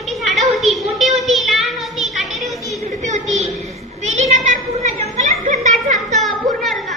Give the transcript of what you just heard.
झाडं होती, मोठी होती, लहान होती, काटेरी होती, झुडपी होती. वेलीनं तर पूर्ण जंगलच घनदाट झालतं पूर्ण.